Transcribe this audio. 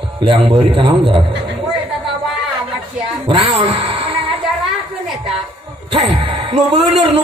Liang beuri ka naon tah? Woi, gagawa amat sia. Naon? Menang ngajarakeun eta. Heh, nu bener nu.